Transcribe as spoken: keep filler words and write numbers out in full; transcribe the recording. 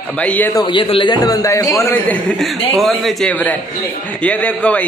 भाई ये तो ये तो लेजेंड बंदा है, फोन में फोन में चेप रहा है। ये देखो भाई।